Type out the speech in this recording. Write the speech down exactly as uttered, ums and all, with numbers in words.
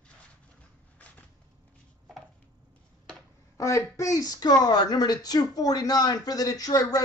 All right, base card number to two forty-nine for the Detroit Red.